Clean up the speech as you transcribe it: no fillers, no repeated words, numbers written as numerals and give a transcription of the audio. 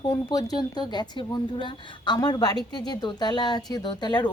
কোন পর্যন্ত গেছে বন্ধুরা? আমার বাড়িতে যে দোতলা আছে, দোতলার।